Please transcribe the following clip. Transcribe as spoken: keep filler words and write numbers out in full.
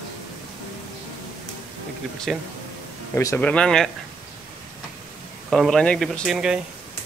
Lagi dibersihin. Nggak bisa berenang ya. Kolam renangnya dibersihin kayak.